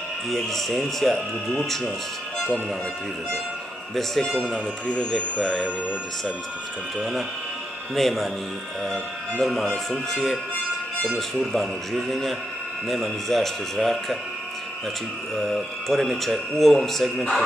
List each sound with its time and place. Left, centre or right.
0.3 s speech: centre
4.8 s speech: left
5.4 s speech: centre
7.0 s speech: centre
9.4 s speech: centre
11.5 s speech: centre
15.3 s speech: centre